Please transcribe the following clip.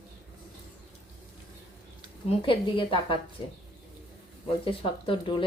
মুখের দিকে তাকাচ্ছে, বলছে সব তো ডলে।